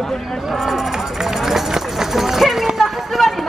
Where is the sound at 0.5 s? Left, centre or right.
Centre.